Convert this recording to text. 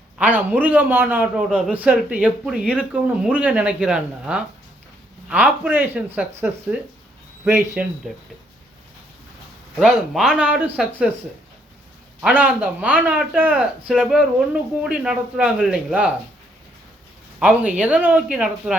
ஆனால் முருக மாநாட்டோட ரிசல்ட் எப்படி இருக்கும்னு Murugan நினைக்கிறான்னா, operation success, patient TET. அதாவது மாநாடு சக்ஸஸ்ஸு, ஆனால் அந்த மாநாட்டை சில பேர் ஒன்று கூடி நடத்துகிறாங்க இல்லைங்களா, அவங்க எதை நோக்கி நடத்துகிறாங்க?